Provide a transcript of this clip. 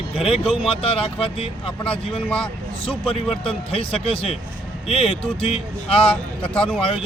ઘરે ગૌ માતા રાખવાથી આપણા જીવનમાં શું પરિવર્તન થઈ શકે છે એ હેતુથી આ કથાનું આયોજન.